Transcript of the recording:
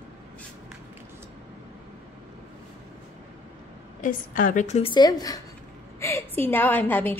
Is reclusive. See, now I'm having